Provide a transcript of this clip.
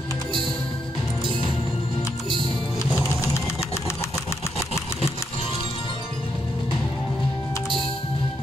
(no speech)